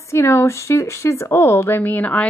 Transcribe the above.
You know, she's old. I mean,